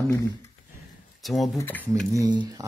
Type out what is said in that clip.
Family tí wọ́n book fún mi ní.